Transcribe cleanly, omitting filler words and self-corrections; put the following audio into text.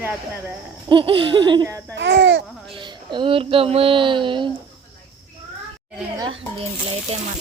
ఊరుకోమ్మ. విధంగా దీంట్లో అయితే.